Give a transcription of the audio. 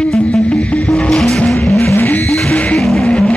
(no speech)